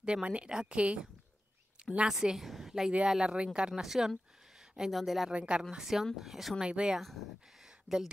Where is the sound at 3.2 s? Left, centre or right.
Right.